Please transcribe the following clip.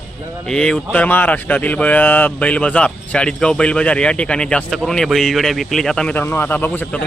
हे उत्तर महाराष्ट्रातील बैल बाजार, चाळीसगाव बैल बाजार या ठिकाणी जास्त करून हे बैलजोड्या विकले जातात मित्रांनो. आता बघू शकता.